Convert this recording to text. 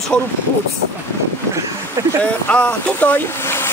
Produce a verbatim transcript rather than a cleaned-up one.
Chorób płuc. E, a tutaj